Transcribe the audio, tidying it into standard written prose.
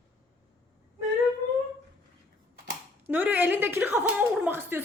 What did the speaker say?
Merhaba. Nuri elindekini kafama vurmak istiyor.